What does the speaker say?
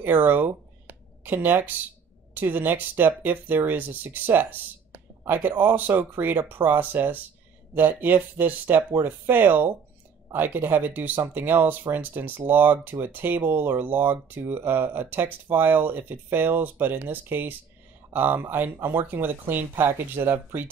Arrow connects to the next step if there is a success. I could also create a process that if this step were to fail, I could have it do something else, for instance, log to a table or log to a text file if it fails. But in this case, I'm working with a clean package that I've